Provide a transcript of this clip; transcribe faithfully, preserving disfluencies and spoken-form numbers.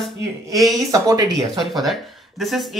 A is supported here, sorry for that. This is